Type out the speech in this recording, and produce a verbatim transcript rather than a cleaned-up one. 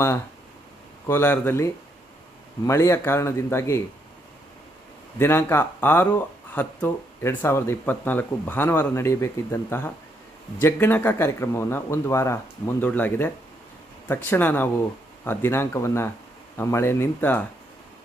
ಕೋಲಾರದಲ್ಲಿ ಮಳೆಯ ಕಾರಣದಿಂದಾಗಿ ದಿನಾಂಕ ಆರು ಹತ್ತು ಎರಡು ಸಾವಿರದ ಇಪ್ಪತ್ತ್ನಾಲ್ಕು ಭಾನುವಾರ ನಡೆಯಬೇಕಿದ್ದಂತಹ ಜಗ್ಗಣಕ ಕಾರ್ಯಕ್ರಮವನ್ನು ಒಂದು ವಾರ ಮುಂದೂಡಲಾಗಿದೆ. ತಕ್ಷಣ ನಾವು ಆ ದಿನಾಂಕವನ್ನು ಮಳೆ ನಿಂತ.